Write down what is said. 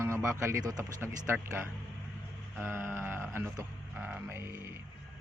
Mga bakal dito tapos nag-start ka, ano to, may